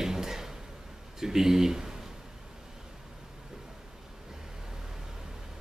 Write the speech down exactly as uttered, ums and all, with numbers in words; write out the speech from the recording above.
To be.